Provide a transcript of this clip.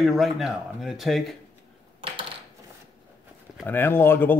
You right now, I'm going to take an analog of a